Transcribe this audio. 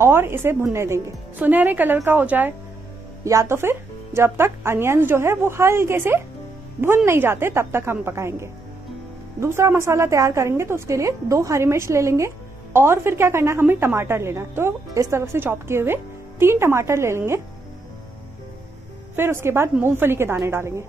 और इसे भुनने देंगे, सुनहरे कलर का हो जाए या तो फिर जब तक अनियंस जो है वो हल्के से भुन नहीं जाते तब तक हम पकाएंगे। दूसरा मसाला तैयार करेंगे तो उसके लिए 2 हरी मिर्च ले लेंगे और फिर क्या करना है, हमें टमाटर लेना है। तो इस तरह से चॉप किए हुए 3 टमाटर ले लेंगे। फिर उसके बाद मूंगफली के दाने डालेंगे।